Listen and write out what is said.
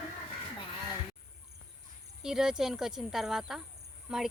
ఈరోజు చేనుకి వచ్చిన తర్వాత.